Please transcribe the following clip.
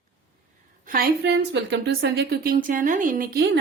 Hi friends, welcome to Sandhya cooking channel. இன்னைக்கு